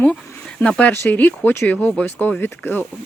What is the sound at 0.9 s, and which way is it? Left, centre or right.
Speech, left.